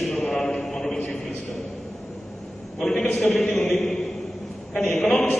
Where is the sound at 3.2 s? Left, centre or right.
Centre.